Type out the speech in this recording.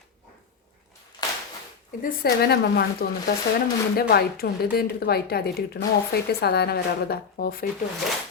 ഇത് 7 mm ആണ് തോന്നുന്നു കേട്ടോ. 7 mmന്റെ വൈറ്റും ഉണ്ട്. ഇത് എന്റെ അടുത്ത് വൈറ്റ് ആദ്യമായിട്ട് കിട്ടണം. ഓഫ് വൈറ്റ് സാധാരണ വരാറുള്ളതാണ്. ഓഫ് വൈറ്റും ഉണ്ട്.